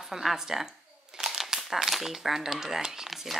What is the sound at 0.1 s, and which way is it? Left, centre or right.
Speech, centre.